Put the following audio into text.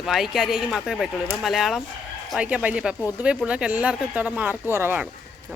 വായിക്കാറിയെങ്കിൽ മാത്രമേ പറ്റുള്ളൂ. ഇപ്പം മലയാളം വായിക്കാൻ വലിയ പൊതുവേ പിള്ളേർക്ക് എല്ലാവർക്കും ഇത്തവണ മാർക്ക് കുറവാണ്.